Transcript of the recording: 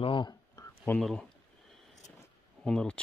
All. One little.